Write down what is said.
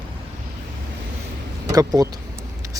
Капот.